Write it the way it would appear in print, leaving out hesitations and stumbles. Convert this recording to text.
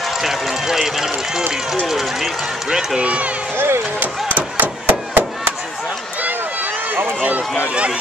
Tackle on the play by number 44, Nick Greco. Ball is marked at the